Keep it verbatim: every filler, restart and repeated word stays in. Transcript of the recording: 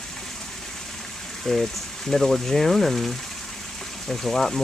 It's middle of June and there's a lot more.